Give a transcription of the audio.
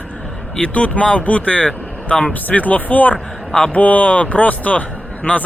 І тут мав бути там світлофор або просто на.